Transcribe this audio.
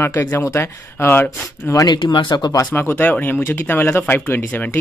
Mark का exam होता है और 180 मार्क्स आपका पास मार्क होता है। और मुझे कितना मिला था 527, ठीक।